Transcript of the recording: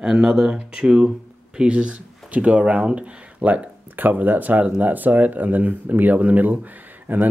Another two pieces to go around, like cover that side and that side, and then meet up in the middle. And then